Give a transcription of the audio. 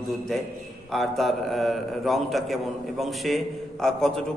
দুধ দেয়, আর তার রংটা কেমন এবং সে কতটুকু।